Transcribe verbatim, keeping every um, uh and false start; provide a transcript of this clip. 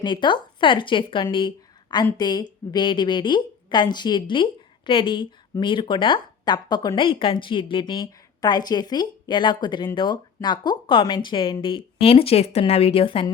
చట్నీతో సర్వ్ చేసుకోండి. అంతే, వేడి వేడి కంచి ఇడ్లీ రెడీ. మీరు కూడా తప్పకుండా ఈ కంచి ఇడ్లీని ట్రై చేసి ఎలా కుదిరిందో నాకు కామెంట్ చేయండి. నేను చేస్తున్న వీడియోస్ అన్నీ.